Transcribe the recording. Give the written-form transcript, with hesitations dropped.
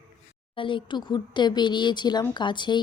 সকালে একটু ঘুরতে বেরিয়েছিলাম কাছেই।